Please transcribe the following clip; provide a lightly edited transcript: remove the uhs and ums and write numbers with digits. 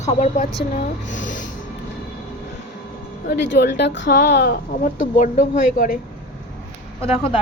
খাবার পাচ্ছে না। আরে জলটা খা, আমার তো বড্ড ভয় করে। ও দেখো।